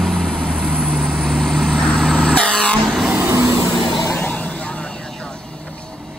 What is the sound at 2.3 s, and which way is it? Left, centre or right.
Vehicle, left.